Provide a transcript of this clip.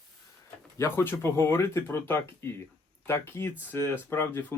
Я хочу поговорити про так і. Так і це справді.